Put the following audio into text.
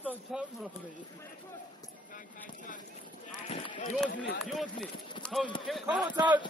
On camera, mate. Yours, Nick. Yours, Nick. Tony, get it. Come on, Tony.